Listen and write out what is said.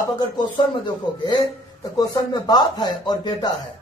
आप अगर क्वेश्चन में देखोगे तो क्वेश्चन में बाप है और बेटा है।